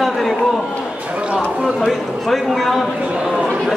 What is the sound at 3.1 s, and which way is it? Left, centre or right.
Speech, centre.